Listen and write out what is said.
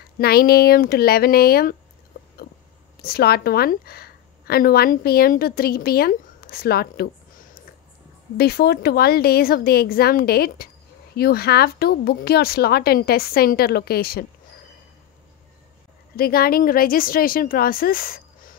9 a.m. to 11 a.m. slot 1 and 1 p.m. to 3 p.m. slot 2. Before 12 days of the exam date, you have to book your slot and test center location. Regarding registration process,